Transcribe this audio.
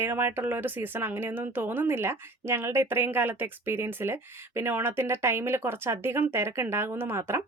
പ്രത്യേകമായിട്ടുള്ളൊരു season അങ്ങനെയൊന്നും തോന്നുന്നില്ല ഞങ്ങളുടെ ഇത്രയും കാലത്തെ എക്സ്പീരിയൻസിൽ. പിന്നെ ഓണത്തിന്റെ ടൈമിൽ കുറച്ചധികം തിരക്കുണ്ടാകുമെന്ന് മാത്രം.